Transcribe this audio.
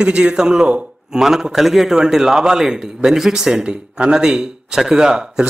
జీవితంలో మనకు కలిగేటువంటి లాభాలేంటి, బెనిఫిట్స్ ఏంటి అన్నది చక్కగా తెలుసు.